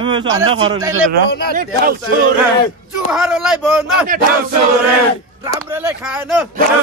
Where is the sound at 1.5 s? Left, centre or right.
Right.